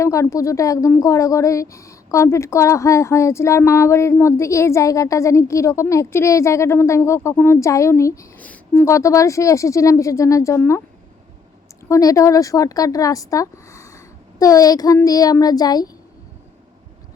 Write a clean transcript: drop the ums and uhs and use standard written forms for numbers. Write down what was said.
কারণ পুজোটা একদম ঘরে ঘরে কমপ্লিট করা হয়েছিল। আর মামাবাড়ির মধ্যে এই জায়গাটা জানি কীরকম, অ্যাকচুয়ালি এই জায়গাটার মধ্যে আমি কখনো যাইও নি, গতবার এসেছিলাম বিসর্জনের জন্য। এখন এটা হলো শর্টকাট রাস্তা, তো এখান দিয়ে আমরা যাই।